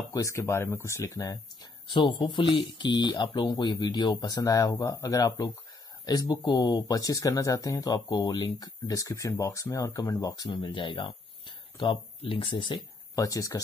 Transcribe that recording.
आपको इसके बारे में कुछ लिखना है। सो होपफुली कि आप लोगों को ये वीडियो पसंद आया होगा। अगर आप लोग इस बुक को परचेज करना चाहते हैं तो आपको link description box में और कमेंट बॉक्स में मिल जाएगा, तो आप लिंक से इसे परचेज कर।